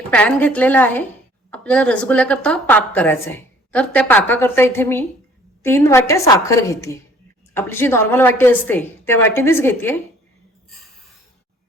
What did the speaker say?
Pan घेतलेला आहे. आपल्याला रसगुल्ल्याकरता पाक करायचा आहे, तर त्या पाकाकरता इथे मी 3 वाट्या साखर घेते. आपली जी नॉर्मल वाटी असते त्या वाटीनेच घेते.